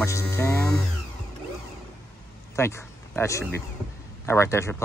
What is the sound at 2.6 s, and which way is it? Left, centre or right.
Speech, centre.